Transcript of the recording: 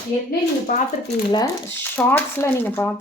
ஏற்கனவே நீங்கள் பார்த்துருப்பீங்களா, ஷார்ட்ஸில் நீங்கள்.